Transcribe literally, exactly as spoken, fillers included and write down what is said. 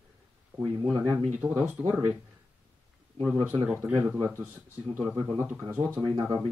Kui mul on jäänud mingi toode ostukorvi, mulle tuleb selle kohta meeldetuletus, siis mul tuleb võib-olla natukene soodsama hinnaga.